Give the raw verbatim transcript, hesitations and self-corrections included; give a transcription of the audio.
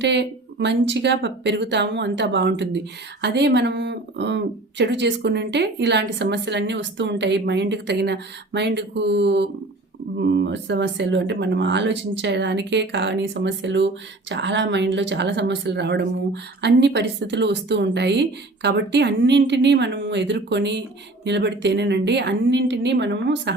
మంచిగా పెరుగుతాము, అంతా బాగుంటుంది. అదే మనము చెడు చేసుకుని ఉంటే ఇలాంటి సమస్యలన్నీ వస్తూ ఉంటాయి. మైండ్కి తగిన మైండ్కు సమస్యలు అంటే మనం ఆలోచించడానికే కాని సమస్యలు, చాలా మైండ్లో చాలా సమస్యలు రావడము, అన్ని పరిస్థితులు వస్తూ ఉంటాయి. కాబట్టి అన్నింటినీ మనము ఎదుర్కొని నిలబడితేనేనండి అన్నింటినీ మనము సహ.